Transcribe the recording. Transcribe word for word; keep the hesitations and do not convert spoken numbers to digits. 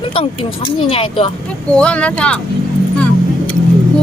มันต้องกินคำใหญ่ๆตัว กูว่านะจ๊ะ อืม